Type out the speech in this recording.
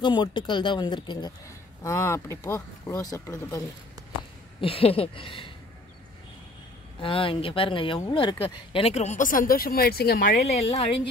மொட்டுக்கள் தான் வந்திருக்குங்க. அப்படி போ, க்ளோஸ் அப்பில் இது பாருங்க. இங்கே பாருங்க எவ்வளோ இருக்குது. எனக்கு ரொம்ப சந்தோஷமாயிடுச்சுங்க. மழையில் எல்லாம் அழிஞ்சு.